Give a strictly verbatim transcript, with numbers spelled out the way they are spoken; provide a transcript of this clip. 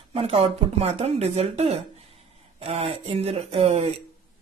మనకు అవుట్పుట్ మాత్రం రిజల్ట్ ఇందులో.